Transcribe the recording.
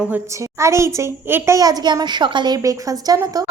হচ্ছে। আর এই যে এটাই আজকে আমার সকালের ব্রেকফাস্ট, জানো তো।